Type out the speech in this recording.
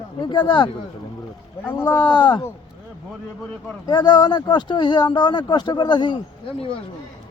ঠিক আছে। আল্লাহ, এটা অনেক কষ্ট হয়েছে, আমরা অনেক কষ্ট করতেছি।